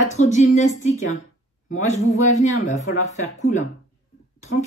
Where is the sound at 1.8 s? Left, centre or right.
Left.